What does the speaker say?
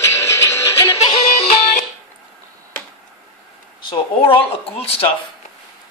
So overall, a cool stuff.